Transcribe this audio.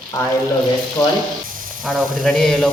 ఆయిల్లో వేసుకోవాలి. ఆడ ఒకటి రెడీ అయ్యేలో.